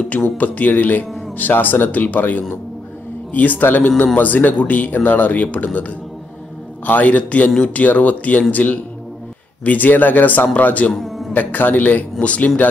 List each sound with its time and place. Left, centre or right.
0.4 s speech: left
6.9 s speech: left
10.9 s music: centre
11.3 s speech: left